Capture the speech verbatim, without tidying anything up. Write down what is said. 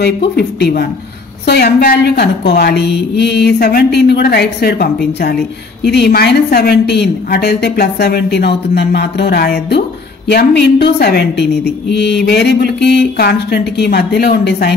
వైపు fifty one. So m value కనుక్కోవాలి. ఈ సెవెంటీన్ కూడా రైట్ సైడ్ పంపించాలి. ఇది మైనస్ సెవెంటీన్ అటు వెళ్తే ప్లస్ సెవెంటీన్ అవుతుందని మాత్రం రాయొద్దు. ఎం ఇంటూ సెవెంటీన్, ఇది ఈ వేరియబుల్కి కాన్స్టెంట్కి మధ్యలో ఉండే సైన్.